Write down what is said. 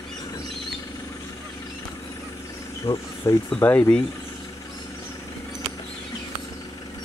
Look, feed for baby.